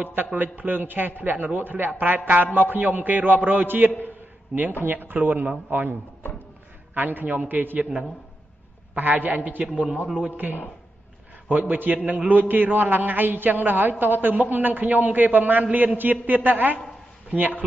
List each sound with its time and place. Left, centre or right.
0.0 s a man's voice: right
7.8 s a man's voice: right
8.9 s a man's voice: right
11.4 s a man's voice: right